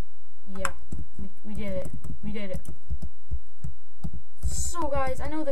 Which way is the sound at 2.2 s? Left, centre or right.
Centre.